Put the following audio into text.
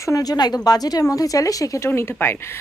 জন্য একদম বাজেটের মধ্যে চাইলে সেক্ষেত্রেও নিতে পারেন।